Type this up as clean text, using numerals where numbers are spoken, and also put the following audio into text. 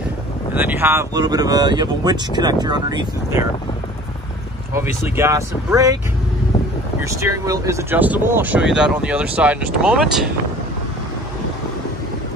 And then you have a little bit of a, you have a winch connector underneath it there. Obviously gas and brake. Your steering wheel is adjustable. I'll show you that on the other side in just a moment.